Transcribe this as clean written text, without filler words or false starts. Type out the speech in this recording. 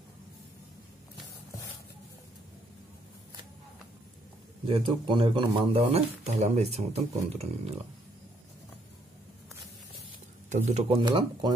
যেহেতু কোণের কোনো মান দেওয়া নাই, তাহলে আমরা ইচ্ছা মতন কোণ দুটো নিয়ে নিলাম। তো দুটো কোণ নিলাম। কোণের।